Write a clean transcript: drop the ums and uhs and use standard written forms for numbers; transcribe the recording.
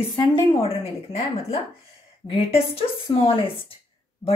Descending order में लिखना है, मतलब greatest to smallest.